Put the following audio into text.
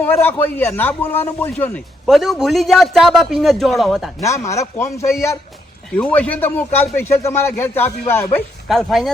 રાખો યાર, ના બોલવાનું બોલશો નહીં. બધું ભૂલી જાઓ, ચા બા પીને જ જોડો હતા. ના, મારા કોમ છે યાર. એવું હશે ને તો હું કાલ સ્પેશિયલ તમારા ઘેર ચા પીવા આવ્યો ભાઈ. કાલ ફાઇનલ.